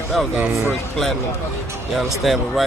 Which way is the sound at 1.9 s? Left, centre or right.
Centre.